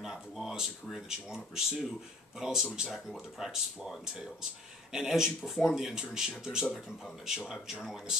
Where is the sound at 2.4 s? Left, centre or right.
Centre.